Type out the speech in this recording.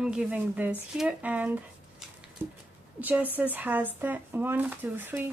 I'm giving this here, and Jesse's has 1, 2, 3,